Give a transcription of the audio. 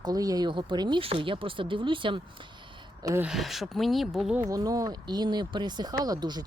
Коли я його перемішую, я просто дивлюся, щоб мені було воно і не пересихало дуже.